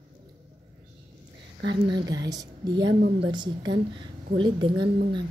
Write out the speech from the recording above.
Karena guys, dia membersihkan kulit dengan mengangkat.